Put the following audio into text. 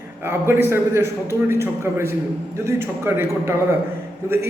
আফগানিস্তানের বিরুদ্ধে 17টি ছক্কা মেরেছিলেন। যদিও ছক্কার রেকর্ডটা আলাদা, কিন্তু এই।